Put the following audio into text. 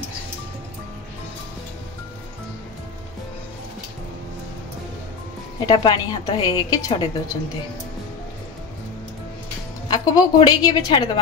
ଏଟା ପାଣି ହାତ ହେଇ ହେଇକି ଛଡ଼େଇ ଦଉଛନ୍ତି। ଆକୁ ବୋଉ ଘୋଡ଼େଇକି ଏବେ ଛାଡ଼ିଦେବା।